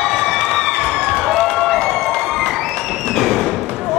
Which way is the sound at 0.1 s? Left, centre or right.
Centre.